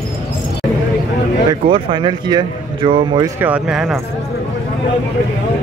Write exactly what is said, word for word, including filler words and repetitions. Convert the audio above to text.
एक और फाइनल की है जो मोइस के हाथ में है ना।